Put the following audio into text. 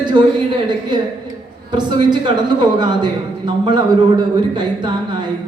ജോലിയുടെ ഇടയ്ക്ക് പ്രസവിച്ച് കടന്നു പോകാതെ നമ്മൾ അവരോട് ഒരു കൈത്താങ്ങായി.